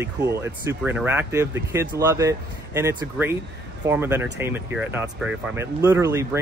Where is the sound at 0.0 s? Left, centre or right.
Centre.